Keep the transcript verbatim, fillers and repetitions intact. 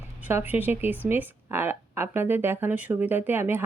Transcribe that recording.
সবশেষে কিশমিশ। আর আপনাদের দেখানোর সুবিধাতে আমি।